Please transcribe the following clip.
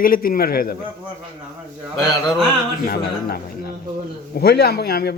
গেলে 3 মাস হয়ে যাবে। ভাই 18,000। না ভাই, না ভাই, না হইলে আমি।